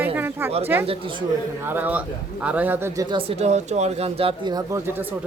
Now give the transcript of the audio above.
এখানে থাকছে। Organza tissue এখানে 2.5 হাতের যেটা সেটা হচ্ছে অর্গানজা, 3 হাত বড় যেটা সেটা।